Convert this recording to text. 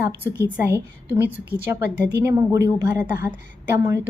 साफ चुकीचं आहे. तुम्ही चुकीच्या पद्धतीने मग गुढी उभारत आहात, त्यामुळे.